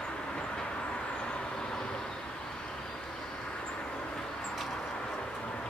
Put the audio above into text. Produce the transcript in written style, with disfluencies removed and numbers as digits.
(no speech)